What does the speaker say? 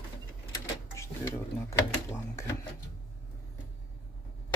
Чотири однакові планки.